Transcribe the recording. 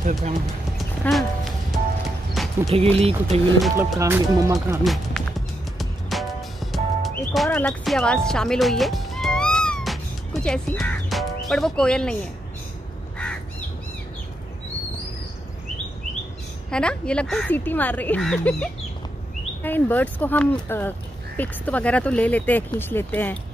हाँ। कुठे गेली कुठे गेली, मतलब कहाँ गई मम्मा, कहाँ गई। एक और अलग सी आवाज़ शामिल हुई है, कुछ ऐसी, पर वो कोयल नहीं है, है ना? ये लगता है सीटी मार रही है। इन बर्ड्स को हम पिक्स तो वगैरह तो ले लेते हैं, खींच लेते हैं।